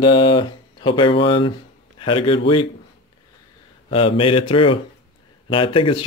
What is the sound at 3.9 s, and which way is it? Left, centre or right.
Speech, left.